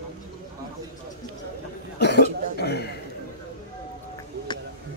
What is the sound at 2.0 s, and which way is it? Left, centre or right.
Cough, left.